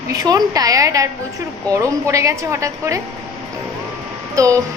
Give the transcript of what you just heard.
ভীষণ টায়ার্ড আর প্রচুর গরম পড়ে গেছে হঠাৎ করে। তো।